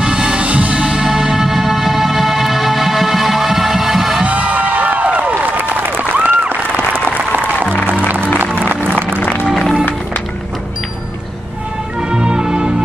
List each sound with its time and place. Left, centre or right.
0.0 s music: right
1.3 s music: centre
4.2 s music: right
5.4 s applause: right
6.1 s a sound: right
6.5 s applause: right
8.5 s music: right
12.0 s music: right